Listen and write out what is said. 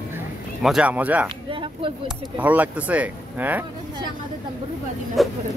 মজা মজা, ভালো লাগতেছে। হ্যাঁ।